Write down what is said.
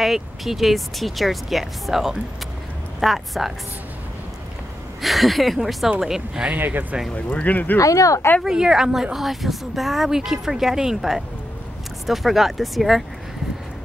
PJ's teacher's gift, so that sucks. We're so late. Annie kept saying like, we're gonna do it. I know, every year I'm like, oh, I feel so bad. We keep forgetting, but still forgot this year.